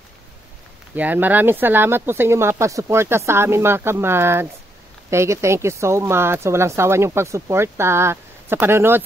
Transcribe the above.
Yan, maraming salamat po sa inyong mga pagsuporta sa amin, mga kamads. Thank you, thank you so much. So, walang sawa niyong pagsuporta sa panonood.